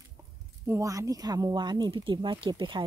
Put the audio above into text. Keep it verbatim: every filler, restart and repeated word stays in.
เมื่อวานนี่ค่ะเมื่อวานนี่พี่ติ๋มว่าเก็บไปขาย